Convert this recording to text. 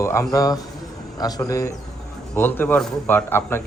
আমরা আসলে বলতে পারবো, বাট আপনাকে।